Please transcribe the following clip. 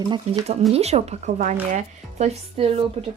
Jednak będzie to mniejsze opakowanie, coś w stylu, poczekaj.